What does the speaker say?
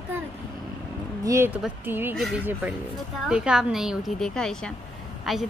ये तो बस टीवी के पीछे पड़ गई। देखा आप नहीं उठी, देखा आयशा, आयशा।